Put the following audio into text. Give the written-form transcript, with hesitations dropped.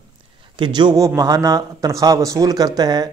कि जो वो महाना तनख्वाह वसूल करता है।